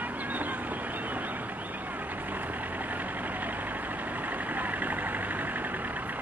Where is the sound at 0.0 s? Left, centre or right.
Right.